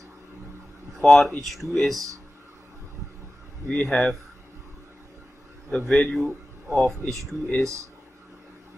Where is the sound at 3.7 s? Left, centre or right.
Centre.